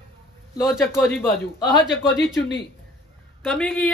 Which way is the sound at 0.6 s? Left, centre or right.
Centre.